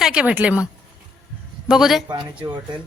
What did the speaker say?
काय काय भेटले मग बघू दे. पाण्याची बॉटल.